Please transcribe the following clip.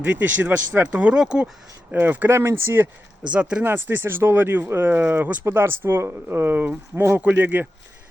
2024 року в Кременці за 13 тисяч доларів господарство мого колеги.